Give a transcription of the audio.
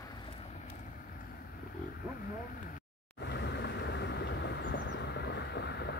(no speech)